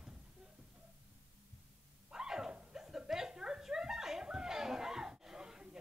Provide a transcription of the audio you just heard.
Well, this is the best dirt treat I ever had.